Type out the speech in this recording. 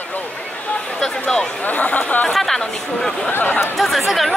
肉，这是肉，他打的你哭，就只是个肉。